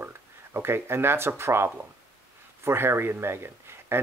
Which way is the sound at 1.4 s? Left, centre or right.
Right.